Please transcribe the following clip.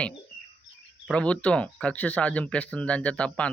ప్రభుత్వం కక్ష సాధింపిస్తుందంతే తప్ప.